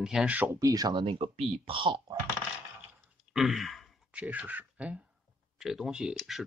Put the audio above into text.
天手臂上的那个臂泡。这是什？哎，这东西是。